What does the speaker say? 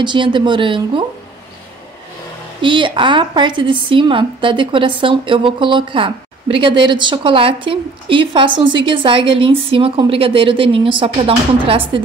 De morango. E a parte de cima da decoração eu vou colocar brigadeiro de chocolate e faço um zigue-zague ali em cima com brigadeiro de ninho, só para dar um contraste.